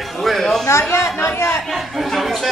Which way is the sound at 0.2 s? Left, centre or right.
Centre.